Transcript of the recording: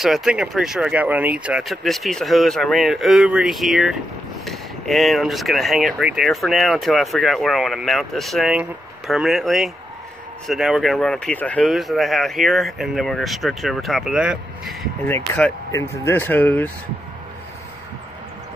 So I think I'm pretty sure I got what I need. So I took this piece of hose, I ran it over to here, and I'm just gonna hang it right there for now until I figure out where I want to mount this thing permanently. So now we're gonna run a piece of hose that I have here, and then we're gonna stretch it over top of that, and then cut into this hose.